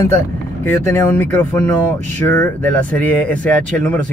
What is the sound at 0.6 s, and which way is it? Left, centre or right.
Speech, centre.